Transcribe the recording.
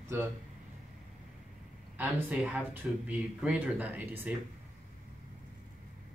The MC have to be greater than ADC.